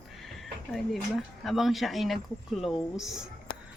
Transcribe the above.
Ay, di ba? Habang siya ay nagko-close.